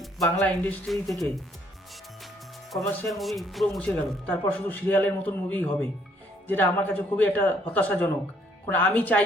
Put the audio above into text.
Bangla industry থেকে commercial movie পুরো মুছে গেল, তারপর শুধু সিরিয়ালের মতন মুভি হবে, যেটা আমার কাছে খুবই একটা হতাশাজনক। কারণ আমি চাই।